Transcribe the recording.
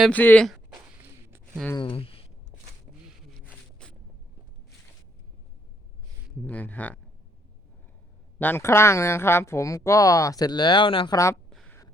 FC นี่ฮะ ด้านข้างนะครับ ผมก็เสร็จแล้วนะครับ